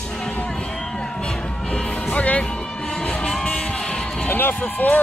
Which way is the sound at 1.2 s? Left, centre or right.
Centre.